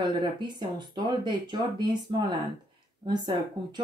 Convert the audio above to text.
Îl răpise un stol de cior din Småland. Însă, cum